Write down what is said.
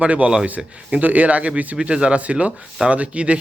বলা হয়েছে। কিন্তু এর আগে বিসিবিতে যারা ছিল তারা যে কী দেখে।